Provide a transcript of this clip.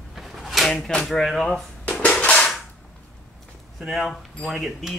Can comes right off. So now you want to get these